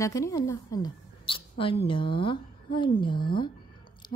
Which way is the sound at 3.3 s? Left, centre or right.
Left.